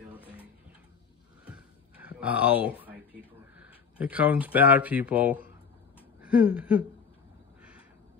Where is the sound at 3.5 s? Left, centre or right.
Centre.